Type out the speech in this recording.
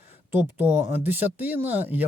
Тобто десятина.